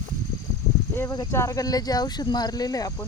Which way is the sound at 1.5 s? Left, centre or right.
Left.